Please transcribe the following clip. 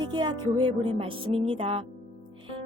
라오디게아 교회에 보낸 말씀입니다.